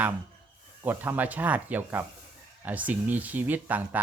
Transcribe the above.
ม กฎธรรมชาติเกี่ยวกับ สิ่งมีชีวิตต่างๆ